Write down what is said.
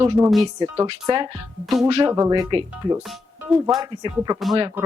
Місці, тож це дуже великий плюс. У вартість, яку пропонує.